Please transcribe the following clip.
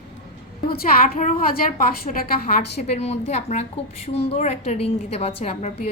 হচ্ছে 18,500 টাকা। হার্ট শেপের মধ্যে আপনারা খুব সুন্দর একটা রিং দিতে পারছেন আপনার প্রিয়।